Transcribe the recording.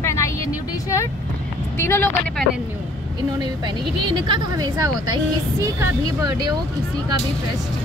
पहनाई है new T shirt, तीनों लोगों ने पहने न्यू, इन्होंने भी पहनी, क्योंकि इनका तो हमेशा होता है, किसी का भी बर्थडे हो, किसी का भी फेस्टिवल।